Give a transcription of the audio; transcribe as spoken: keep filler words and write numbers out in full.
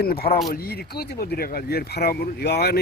있는 바람을 이리 끄집어 들여가지고 얘 바람을 이 안에.